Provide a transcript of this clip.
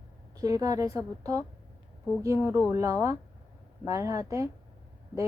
길갈에서부터 보김으로 올라와 말하되 내